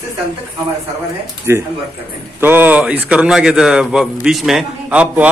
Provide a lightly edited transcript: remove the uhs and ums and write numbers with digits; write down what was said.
से 7 तक हमारा सर्वर है जी। हम वर्क कर रहे हैं। तो इस कोरोना के बीच में आप।